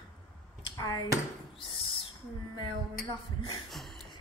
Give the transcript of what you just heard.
I smell nothing.